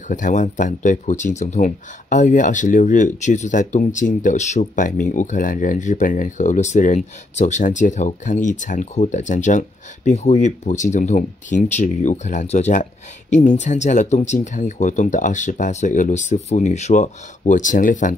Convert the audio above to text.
和台湾反对普京总统。2月26日，居住在东京的数百名乌克兰人、日本人和俄罗斯人走上街头抗议残酷的战争，并呼吁普京总统停止与乌克兰作战。一名参加了东京抗议活动的28岁俄罗斯妇女说：“我强烈反。”